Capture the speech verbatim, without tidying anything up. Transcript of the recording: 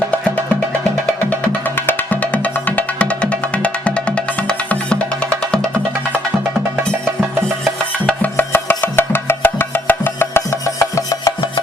(no speech)